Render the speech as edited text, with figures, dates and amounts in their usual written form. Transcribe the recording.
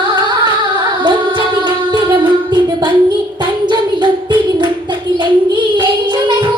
മൊഞ്ചതിലിത്തിര മുത്തിത് ഭംഗി തഞ്ചമിലൊത്തിരി മുത്തക്കിലെങ്കി.